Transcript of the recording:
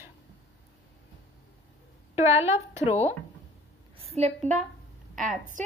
12th row, slip the edge.